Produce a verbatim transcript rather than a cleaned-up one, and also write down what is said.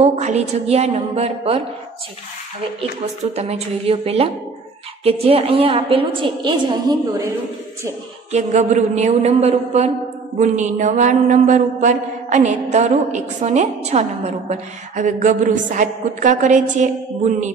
ખાલી જગ્યા નંબર પર છે. હવે એક વસ્તુ તમે જોઈ લ્યો પહેલાં કે જે અહીંયા આપેલું છે એ જ અહીં દોરેલું છે કે ગબરું નેવું નંબર ઉપર, બુન્ની નવ્વાણું નંબર ઉપર અને તરુ એકસો ને છ નંબર ઉપર. હવે ગબરું સાત કૂદકા કરે છે, બુન્ની.